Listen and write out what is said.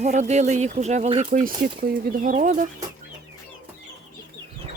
Городили їх уже великою сіткою від города.